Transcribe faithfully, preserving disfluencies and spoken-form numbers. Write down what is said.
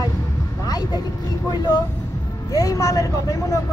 ভাই তাইলে কি কইলো? এই মালের কথাই মনে।